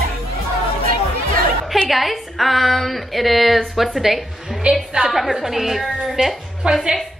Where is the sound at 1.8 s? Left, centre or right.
Centre.